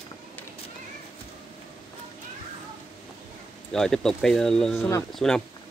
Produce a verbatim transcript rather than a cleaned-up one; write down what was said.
Rồi tiếp tục cây số năm. Số năm.